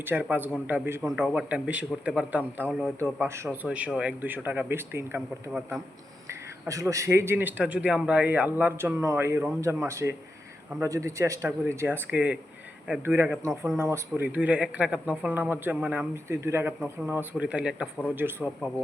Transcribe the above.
4-5 ঘন্টা 20 ঘন্টা over time বেশি করতে পারতাম, তাহলে হয়তো 500, 600, 100-200 টাকা বেশি ইনকাম করতে পারতাম। আসলে সেই জিনিসটা যদি আমরা এই আল্লাহর জন্য এই রমজান মাসে আমরা যদি চেষ্টা করি যে আজকে 2 রাকাত নফল নামাজ পড়ি, 1 রাকাত নফল নামাজ, মানে আমি যদি 2 রাকাত নফল নামাজ পড়ি তাহলে একটা ফরজের সওয়াব পাবো।